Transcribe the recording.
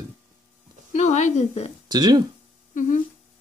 No, I did that. Did you? Mm-hmm.